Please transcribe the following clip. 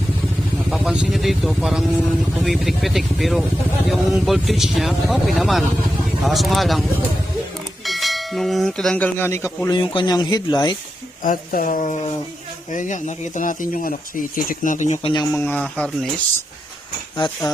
Napapansin nyo dito, parang pumipitik-pitik, pero yung voltage niya okay naman. Kaso nga lang, nung tinanggal nga ni Kapulo yung kanyang headlight at ayun nga, nakita natin yung ano, kasi i-check natin yung kanyang mga harness at